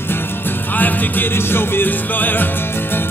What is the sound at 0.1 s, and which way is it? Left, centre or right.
Music, left.